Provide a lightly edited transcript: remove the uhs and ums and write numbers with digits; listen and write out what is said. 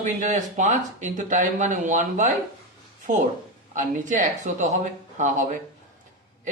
Interest 5 into time মানে 1/4, আর নিচে 100 তো হবে, হ্যাঁ হবে।